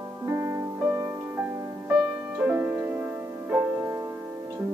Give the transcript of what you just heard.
(no speech)